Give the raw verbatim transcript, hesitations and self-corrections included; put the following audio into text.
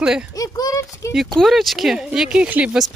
І курочки. І курочки? Який хліб ви